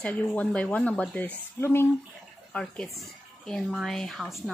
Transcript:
Tell you one by one about this blooming orchids in my house now.